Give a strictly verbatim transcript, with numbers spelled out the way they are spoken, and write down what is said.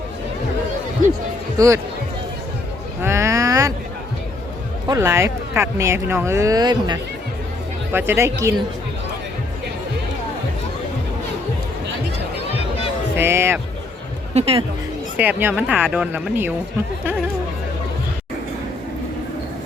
Good ว้าดคนหลายคักแน่พี่น้องเอ้ยพุ่นนะกว่าจะได้กินแซ่บ แซ่บเนี่ยมันถ่าโดนแล้วมันหิว